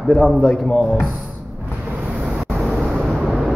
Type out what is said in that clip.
ベランダ行きます。